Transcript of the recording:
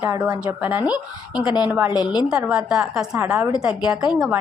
అని చెప్పానని ఇంకా నేను వాళ్ళు వెళ్ళిన తర్వాత కాస్త హడావిడి తగ్గాక ఇంకా.